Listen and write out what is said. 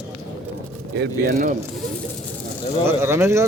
B N. Ramesh గారు.